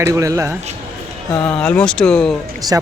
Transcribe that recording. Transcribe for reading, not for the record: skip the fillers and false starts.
ಗಾಡಿಗಳೆಲ್ಲ almost.